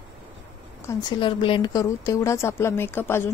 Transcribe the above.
Concealer blend करू तेवढाच आपला मेकअप अजून.